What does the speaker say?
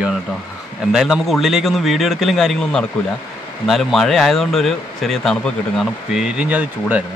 കേട്ടോ. എന്തായാലും നമുക്ക് ഉള്ളിലേക്കൊന്നും വീഡിയോ എടുക്കലും കാര്യങ്ങളൊന്നും നടക്കൂല. എന്നാലും മഴ ആയതുകൊണ്ടൊരു ചെറിയ തണുപ്പൊക്കെ കിട്ടും. കാരണം പെരിഞ്ചാതി ചൂടായിരുന്നു.